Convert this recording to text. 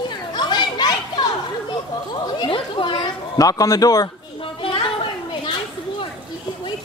Knock on the door. Nice work.